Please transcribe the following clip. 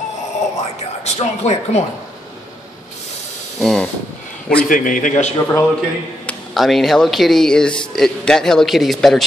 Oh my God, strong clamp, come on. What do you think, man? You think I should go for Hello Kitty? I mean, Hello Kitty is, that Hello Kitty is better.